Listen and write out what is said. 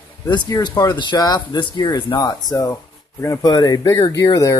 This gear is part of the shaft, this gear is not. So we're gonna put a bigger gear there.